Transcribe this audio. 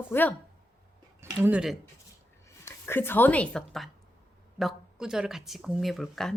하고요. 오늘은 그 전에 있었던 몇 구절을 같이 공유해 볼까.